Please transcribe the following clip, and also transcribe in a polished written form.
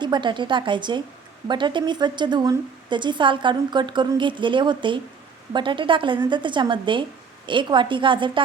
बटाटे टाकायचे. बटाटे मी स्वच्छ धुवून त्याची साल काढून कट करून घेतलेले होते. बटाटे टाकल्यानंतर त्याच्यामध्ये एक वाटी गाजर.